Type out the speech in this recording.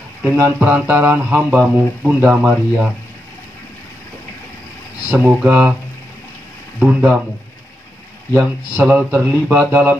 Dengan perantaraan hambamu Bunda Maria. Semoga bundamu yang selalu terlibat dalam